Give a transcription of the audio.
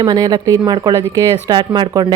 ಮನೆಯೆಲ್ಲ ಕ್ಲೀನ್ ಮಾಡ್ಕೊಳ್ಳೋದಕ್ಕೆ ಸ್ಟಾರ್ಟ್ ಮಾಡಿಕೊಂಡೆ.